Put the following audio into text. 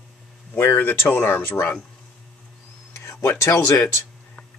where the tone arms run. What tells it